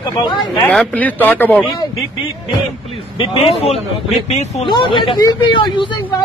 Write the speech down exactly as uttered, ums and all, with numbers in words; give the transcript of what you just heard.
About Ma'am, please talk about. Be, be, be, be, be peaceful. Be peaceful. No, the T V you're using.